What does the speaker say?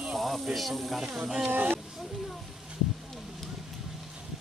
Pop, eu sou o cara que mais.